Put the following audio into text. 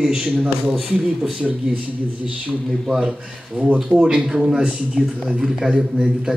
Я еще не назвал? Филиппов Сергей сидит здесь, чудный бард. Вот. Оленька у нас сидит, великолепная гитаристка.